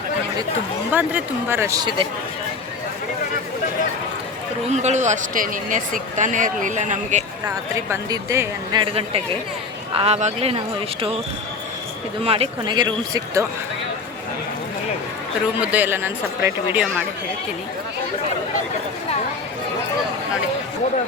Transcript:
ನೋಡಿ, ತುಂಬ ಅಂದರೆ ತುಂಬ ರಶ್ ಇದೆ. ರೂಮ್ಗಳು ಅಷ್ಟೇ, ನಿನ್ನೆ ಸಿಗ್ತಾನೆ ಇರಲಿಲ್ಲ ನಮಗೆ. ರಾತ್ರಿ ಬಂದಿದ್ದೆ 12 ಗಂಟೆಗೆ. ಆವಾಗಲೇ ನಾವು ಎಷ್ಟೋ ಇದು ಮಾಡಿ ಕೊನೆಗೆ ರೂಮ್ ಸಿಕ್ತು. ರೂಮದ್ದು ಎಲ್ಲ ನಾನು ಸಪ್ರೇಟ್ ವಿಡಿಯೋ ಮಾಡಿ ಹೇಳ್ತೀನಿ ನೋಡಿ.